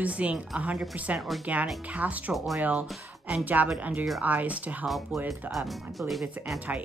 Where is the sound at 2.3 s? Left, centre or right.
Centre.